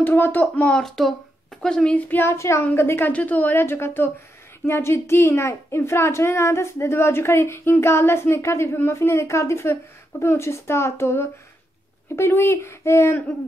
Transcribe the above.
Trovato morto. Questo mi dispiace, è un grande calciatore, ha giocato in Argentina, in Francia, nel Nantes, doveva giocare in Galles, nel Cardiff, ma alla fine nel Cardiff proprio non c'è stato. E poi lui.